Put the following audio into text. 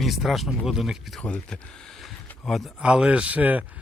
Мені страшно було до них підходити. От, але ж.